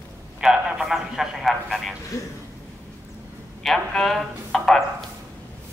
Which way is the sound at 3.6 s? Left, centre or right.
Centre.